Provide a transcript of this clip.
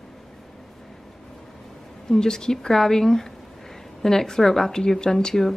And you just keep grabbing the next rope after you've done two of